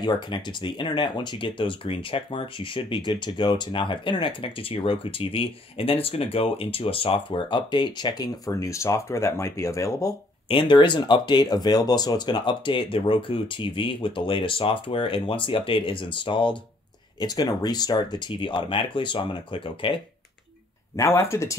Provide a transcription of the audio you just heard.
You are connected to the internet. Once you get those green check marks, you should be good to go to now have internet connected to your Roku TV. And then it's going to go into a software update, checking for new software that might be available. And there is an update available, so it's going to update the Roku TV with the latest software. And once the update is installed, it's going to restart the TV automatically. So I'm going to click okay. Now, after the